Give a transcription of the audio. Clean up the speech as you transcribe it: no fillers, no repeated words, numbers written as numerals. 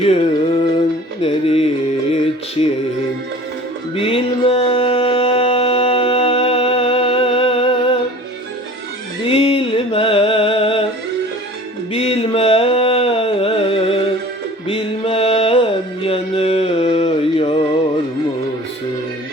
Günler için bilmem, bilmem, bilmem, bilmem yanıyor musun?